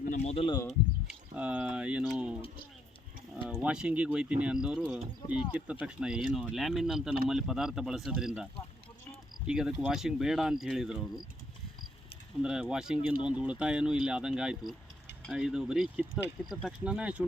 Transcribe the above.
ಇದನ್ನು ಮೊದಲು ಏನು ವಾಷಿಂಗಿಗೆ ಒಯ್ತೀನಿ ಅಂದವರು ಈ ಕಿತ್ತ ತಕ್ಷಣ ಏನು ಲ್ಯಾಮಿನ್ ಅಂತ ನಮ್ಮಲ್ಲಿ ಪದಾರ್ಥ ಬಳಸೋದ್ರಿಂದ ಈಗ ಅದಕ್ಕೆ ವಾಷಿಂಗ್ ಬೇಡ ಅಂತ ಹೇಳಿದರು ಅವರು. ಅಂದರೆ ವಾಷಿಂಗಿಂದ ಒಂದು ಉಳಿತಾಯನೂ ಇಲ್ಲಿ ಆದಂಗೆ ಆಯಿತು. ಇದು ಬರೀ ಕಿತ್ತ ತಕ್ಷಣವೇ.